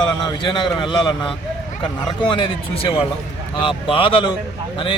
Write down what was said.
వెళ్ళాలన్నా, విజయనగరం వెళ్ళాలన్నా ఒక నరకం అనేది చూసేవాళ్ళం. ఆ బాధలు.